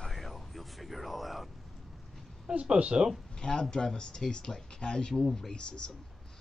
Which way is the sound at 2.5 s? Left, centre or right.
Right.